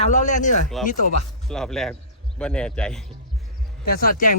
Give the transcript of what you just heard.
รอบแรกนี่เหรอมีตัวปะ รอบแรกบ่แน่ใจ แต่สอดแจ้ง